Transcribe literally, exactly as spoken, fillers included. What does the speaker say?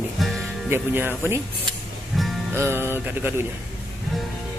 Dia punya apa ni? Uh, gado-gadonya.